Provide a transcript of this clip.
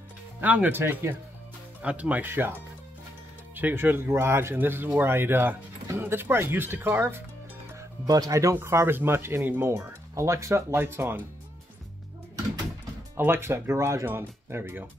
Now I'm going to take you out to my shop. Take you to the garage, and this is where I used to carve, but I don't carve as much anymore. Alexa, lights on. Alexa, garage on. There we go.